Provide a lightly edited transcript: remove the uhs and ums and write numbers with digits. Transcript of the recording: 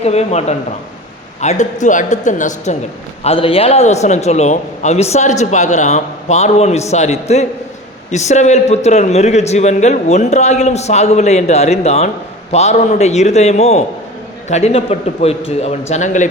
கேட்கவே மாட்டேன்றான். அடுத்து அடுத்த நஷ்டங்கள். அதில் 7வது வசனம் சொல்லும், அவன் விசாரித்து பார்க்குறான். பார்வோன் விசாரித்து இஸ்ரவேல் புத்திரர் மிருக ஜீவன்கள் ஒன்றாகிலும் சாகவில்லை என்று அறிந்தான். பார்வோனுடைய இருதயமோ கடினப்பட்டு போயிற்று. அவன் ஜனங்களை